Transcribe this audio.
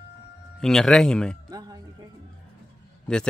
En el régimen. Ajá, en el régimen. Desde